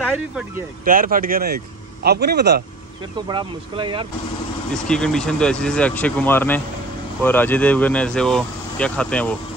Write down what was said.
Tyre भी फट गया है। टायर फट गया ना एक, आपको नहीं पता? फिर तो बड़ा मुश्किल है यार। इसकी कंडीशन तो ऐसी जैसे अक्षय कुमार ने और अजय देवगन ने ऐसे वो क्या खाते हैं वो।